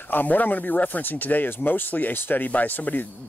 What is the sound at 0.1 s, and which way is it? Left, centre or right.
Speech, left.